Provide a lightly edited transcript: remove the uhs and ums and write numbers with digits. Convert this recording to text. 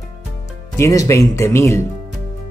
Tienes 20.000.